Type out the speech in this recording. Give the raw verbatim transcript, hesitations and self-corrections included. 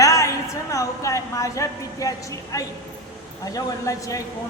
आईचं नाव काय? माझ्या पित्याची आई, माझ्या वडिलाची आई कोण?